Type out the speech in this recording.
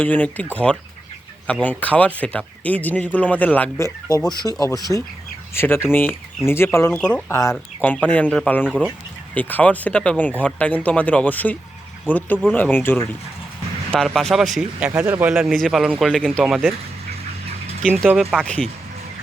প্রয়োজন একটি ঘর এবং খাওয়ার সেট, এই জিনিসগুলো আমাদের লাগবে অবশ্যই অবশ্যই। সেটা তুমি নিজে পালন করো আর কোম্পানির আন্ডারে পালন করো, এই খাওয়ার সেট এবং ঘরটা কিন্তু আমাদের অবশ্যই গুরুত্বপূর্ণ এবং জরুরি। তার পাশাপাশি 1000 ব্রয়লার নিজে পালন করলে কিন্তু আমাদের কিনতে হবে পাখি।